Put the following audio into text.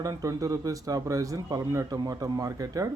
₹120 top price in Palamaner tomato market.